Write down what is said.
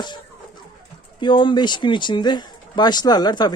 Bir 15 gün içinde başlarlar. Tabii.